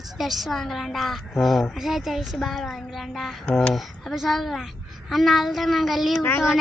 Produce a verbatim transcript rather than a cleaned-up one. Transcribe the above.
Dress வாங்கலாம்டா, ஆ. சேர்த்து வச்சு பால் வாங்கலாம்டா ஆ. அப்படி சொல்கிறேன். அதனால தான் நாங்கள் லீவ் விட்டோன்னே.